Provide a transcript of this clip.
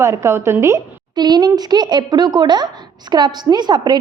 Work అవుతుంది. క్లీనింగ్స్కి ఎప్పుడూ కూడా స్క్రబ్స్ని సపరేట్.